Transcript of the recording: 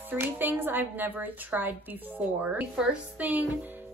Three things I've never tried before. The first thing